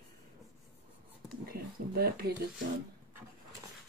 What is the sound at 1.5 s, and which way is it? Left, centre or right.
Speech, right.